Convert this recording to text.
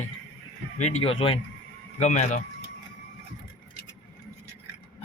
Video જોઈને ગમે તો.